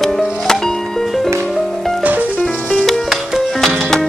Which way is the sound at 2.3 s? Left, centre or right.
Left.